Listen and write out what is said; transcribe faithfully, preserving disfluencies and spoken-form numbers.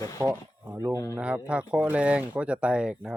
จะเคาะอ่าลงนะครับ ถ้าเคาะแรงก็จะแตกนะครับ